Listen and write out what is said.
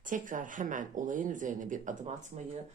Tekrar hemen olayın üzerine bir adım atmayı,